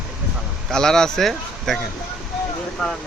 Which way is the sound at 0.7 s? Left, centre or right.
Centre.